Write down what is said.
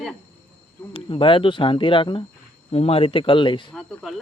ભાઈ, તું શાંતિ રાખ ને, હું મારી રીતે કરી લઈશ. હા, તો કર.